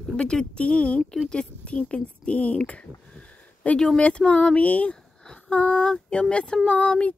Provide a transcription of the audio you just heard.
But you stink. You just stink and stink. Did you miss mommy? Huh? You miss mommy?